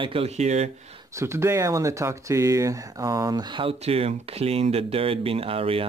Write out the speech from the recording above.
Michael here. So today I want to talk to you on how to clean the dirt bin area.